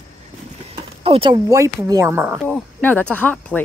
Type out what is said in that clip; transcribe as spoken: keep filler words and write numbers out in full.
Oh, it's a wipe warmer. Oh, no, that's a hot plate.